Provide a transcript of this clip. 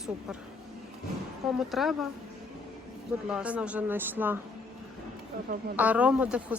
Супер. Кому треба, будь ласка. Вона вже знайшла аромадифузор.